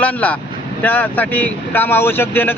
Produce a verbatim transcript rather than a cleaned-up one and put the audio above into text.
मुलांना त्यासाठी काम आवश्यक देणं.